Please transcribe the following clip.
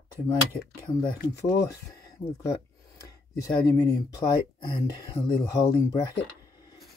to make it come back and forth. We've got this aluminium plate and a little holding bracket.